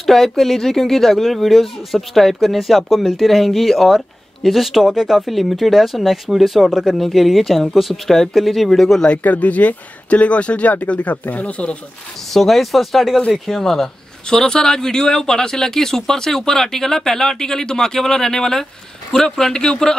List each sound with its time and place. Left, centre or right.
0.0 s speech: centre
9.2 s speech: left
12.3 s speech: centre